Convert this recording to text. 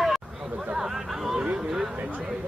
No pecho ahí.